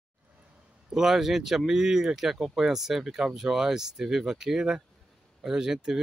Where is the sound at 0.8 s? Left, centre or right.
Centre.